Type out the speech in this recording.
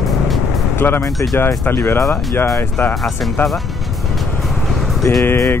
Claramente ya está liberada, ya está asentada.